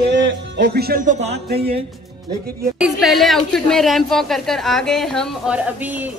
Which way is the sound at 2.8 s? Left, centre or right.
Centre.